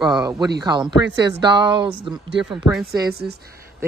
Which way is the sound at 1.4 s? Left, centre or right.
Centre.